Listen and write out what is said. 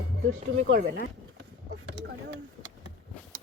দুষ্টুমি করবে না। উফ, কি গরম।